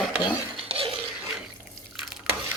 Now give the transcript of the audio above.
Okay.